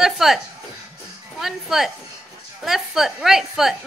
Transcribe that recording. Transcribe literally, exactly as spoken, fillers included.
Other foot. One foot. Left foot, right foot.